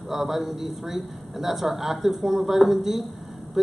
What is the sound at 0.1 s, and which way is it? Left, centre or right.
A man's voice, centre.